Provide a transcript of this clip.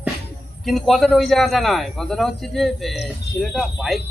কিন্তু কথাটা ওই জায়গাটা নয়, কথাটা হচ্ছে যে ছেলেটা বাইক।